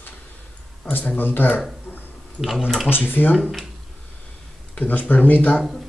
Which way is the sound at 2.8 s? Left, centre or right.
Left.